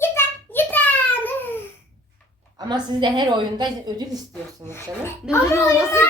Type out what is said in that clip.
Giden. Ama siz de her oyunda ödül istiyorsunuz canım. Neden olmasın?